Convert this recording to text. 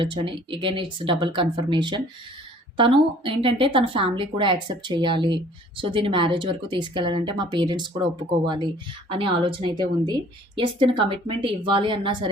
అని. Again it's double confirmation. తను ఏంటంటే తన ఫ్యామిలీ కూడా యాక్సెప్ట్ చేయాలి. సో దీన్ని మ్యారేజ్ వరకు తీసుకెళ్ళాలంటే మా పేరెంట్స్ కూడా ఒప్పుకోవాలి అనే ఆలోచన అయితే ఉంది. ఎస్, తన కమిట్మెంట్ ఇవ్వాలి అన్నా సరే.